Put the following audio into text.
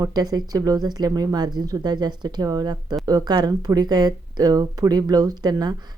मोठ्या साईजचे ब्लाऊज असल्यामुळे मार्जिनसुद्धा जास्त ठेवावं लागतं, कारण पुढे ब्लाऊज त्यांना.